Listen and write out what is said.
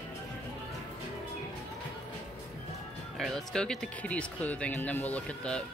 All right, let's go get the kitties' clothing and then we'll look at the